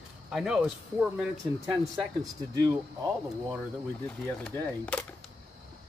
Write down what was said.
I know it was 4 minutes and 10 seconds to do all the water that we did the other day.